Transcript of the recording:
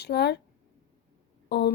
Arkadaşlar.